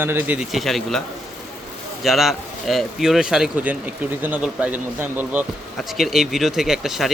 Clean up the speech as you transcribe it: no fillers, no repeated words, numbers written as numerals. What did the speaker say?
দিয়ে দিচ্ছি এই শাড়িগুলা। যারা পিওরের শাড়ি খোঁজেন একটু রিজনেবল প্রাইসের মধ্যে, আমি বলবো আজকের এই ভিডিও থেকে একটা শাড়ি।